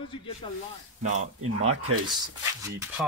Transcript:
Now, in my case, the